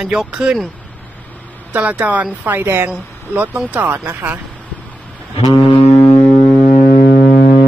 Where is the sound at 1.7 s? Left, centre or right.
Centre.